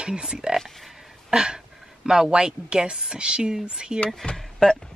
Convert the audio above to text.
You can see that. My white Guess shoes here. But